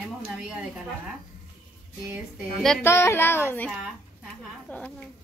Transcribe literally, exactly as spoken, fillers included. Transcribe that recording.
Tenemos una amiga de Canadá. Este, de todos lados, ¿eh? Ajá. Todos lados.